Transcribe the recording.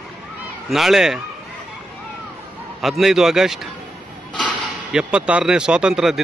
ನಾಳೆ 15 ಆಗಸ್ಟ್ 76ನೇ ಸ್ವಾತಂತ್ರ್ಯ ದಿನ.